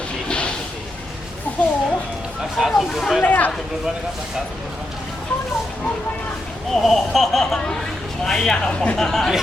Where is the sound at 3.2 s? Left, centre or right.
Left.